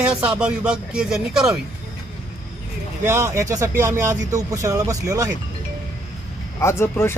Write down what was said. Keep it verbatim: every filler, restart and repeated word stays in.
ह्या साबा विभाग केज यांनी करावी. या याच्यासाठी आम्ही आज इथं उपोषणाला बसलेलो आहेत. आज प्रशासन.